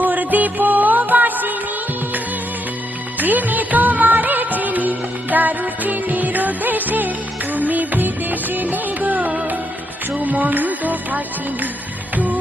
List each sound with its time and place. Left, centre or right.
0.0 s music: right
3.2 s music: right